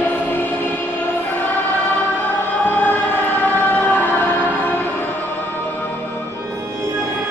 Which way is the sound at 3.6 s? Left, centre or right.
Left.